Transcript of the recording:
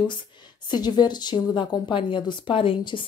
Se divertindo na companhia dos parentes.